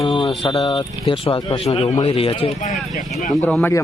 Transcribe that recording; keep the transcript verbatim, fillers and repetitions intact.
સાડા તેરસો આસપાસના જોવા મળી રહ્યા છે. મિત્રો, અમારી.